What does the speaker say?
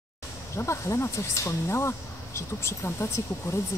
Żaba Helena coś wspominała, że tu przy plantacji kukurydzy